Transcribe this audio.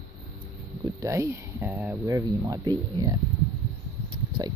Good day, wherever you might be. Yeah. Take